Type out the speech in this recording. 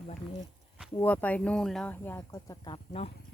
วันนี้วัวไปนู่นแล้วยายก็จะกลับเนาะ